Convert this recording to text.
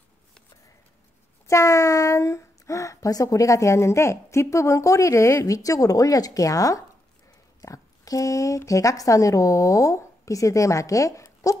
짠! 벌써 고래가 되었는데 뒷부분 꼬리를 위쪽으로 올려줄게요. 이렇게 대각선으로 비스듬하게 꾹.